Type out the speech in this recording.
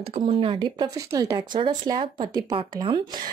அதுக்கு முன்னாடி professional டேக்ஸோட slab பற்றி பார்க்கலாம்.